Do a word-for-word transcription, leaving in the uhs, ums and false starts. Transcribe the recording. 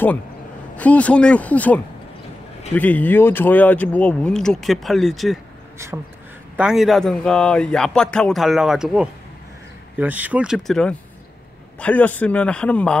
후손, 후손의 후손 이렇게 이어져야지 뭐가 운 좋게 팔리지. 참 땅이라든가 이 아파트하고 달라가지고 이런 시골집들은 팔렸으면 하는 마음.